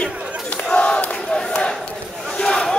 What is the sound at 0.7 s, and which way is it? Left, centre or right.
Battle cry, left.